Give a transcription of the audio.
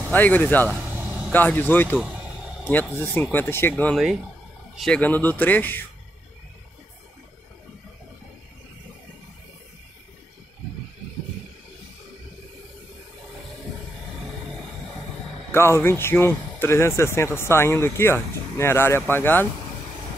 Aí, gurizada, carro 18 550 chegando aí, chegando do trecho. Carro 21 360 saindo aqui, ó, itinerário apagado.